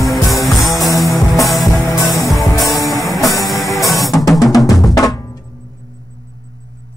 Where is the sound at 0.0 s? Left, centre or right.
Centre.